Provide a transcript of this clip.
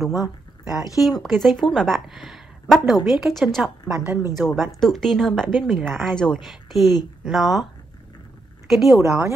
Đúng không? Đấy, khi cái giây phút mà bạn bắt đầu biết cách trân trọng bản thân mình rồi, bạn tự tin hơn, bạn biết mình là ai rồi, thì cái điều đó nhá.